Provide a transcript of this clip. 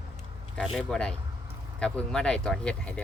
ก็เลยบ่ได้ก็เพิ่งมาได้ตอนเฮ็ดให้แล้ว